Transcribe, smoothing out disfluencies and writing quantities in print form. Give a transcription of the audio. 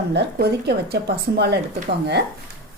Tumbler கொதிக்க வச்ச பசும்பால் எடுத்துக்கோங்க.